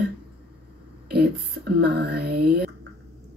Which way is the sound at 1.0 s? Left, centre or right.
Right.